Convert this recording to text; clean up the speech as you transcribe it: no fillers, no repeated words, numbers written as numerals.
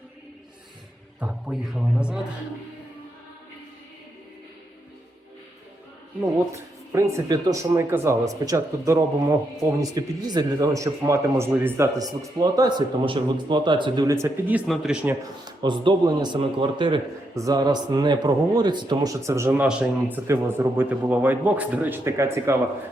Так, поїхали назад. Ну от, в принципі, то, що ми і казали, спочатку доробимо повністю під'їзди для того, щоб мати можливість здатись в експлуатацію, тому що в експлуатацію дивляться під'їзд, внутрішнє оздоблення саме квартири зараз не проговорюється, тому що це вже наша ініціатива зробити була white box. До речі, така цікава.